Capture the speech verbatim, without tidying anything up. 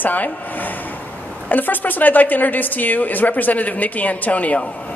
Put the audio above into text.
Time. And the first person I'd like to introduce to you is Representative Nickie Antonio.